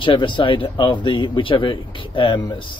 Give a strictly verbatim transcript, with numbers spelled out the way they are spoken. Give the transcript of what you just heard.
Whichever side of the, whichever um,